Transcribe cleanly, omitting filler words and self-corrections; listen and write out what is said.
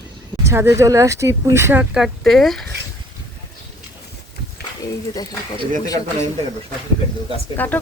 ছাদে চলে আসছি পুঁই শাক কাটতে। এই যে দেখেন কত পুঁই শাক। কাটো।